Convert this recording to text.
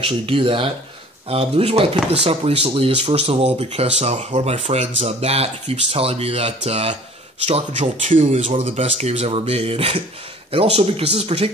Actually do that. The reason why I picked this up recently is, first of all, because one of my friends, Matt, keeps telling me that Star Control 2 is one of the best games ever made. And also because this particular